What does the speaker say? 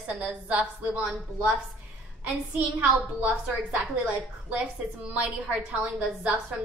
And the Zuffs live on bluffs. And seeing how bluffs are exactly like cliffs, it's mighty hard telling the Zuffs from